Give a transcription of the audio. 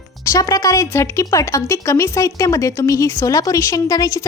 अशा प्रकारे झटकीपट अगदी कमी साहित्यामध्ये तुम्ही ही सोलापुरी शेंगदाण्याची.